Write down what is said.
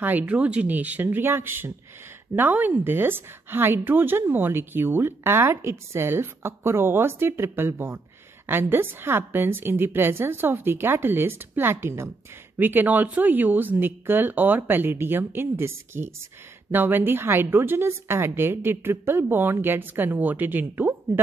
Hydrogenation reaction. Now in this, hydrogen molecule add itself across the triple bond, and this happens in the presence of the catalyst platinum. We can also use nickel or palladium in this case. Now when the hydrogen is added, the triple bond gets converted into